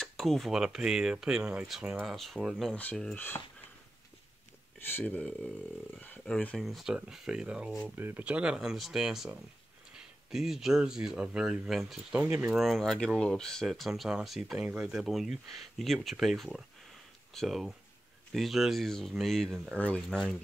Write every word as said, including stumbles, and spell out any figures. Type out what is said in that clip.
Cool for what I paid. I paid only like twenty dollars for it. Nothing serious. You see the uh, everything is starting to fade out a little bit. But y'all gotta understand something. These jerseys are very vintage. Don't get me wrong, I get a little upset sometimes I see things like that. But when you, you get what you pay for. So these jerseys was made in the early nineties.